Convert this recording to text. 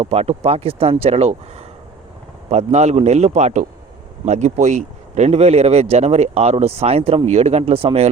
పాటు పాకిస్తాన్ చెరలో 14 నెలల పాటు మగ్గిపోయి 2020 జనవరి 6 సాయంత్రం 7 గంటల సమయంలో.